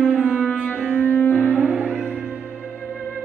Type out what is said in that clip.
(no speech)